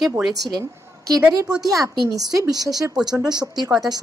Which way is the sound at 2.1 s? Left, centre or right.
Right.